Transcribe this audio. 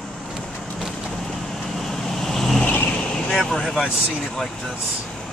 Never have I seen it like this.